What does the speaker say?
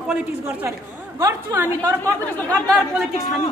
Politics गर्छ अरे, गर्छु हामी, तर तपाईँ जस्तो गद्दार पोलिटिक्स हामी।